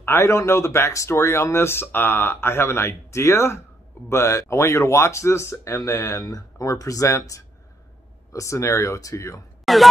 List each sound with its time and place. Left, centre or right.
0.0 s speech: left
9.7 s speech: centre